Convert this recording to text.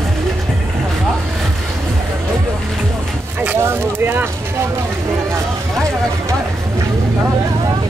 Ay, kuya.